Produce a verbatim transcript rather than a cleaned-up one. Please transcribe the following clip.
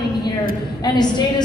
Here, and his state is.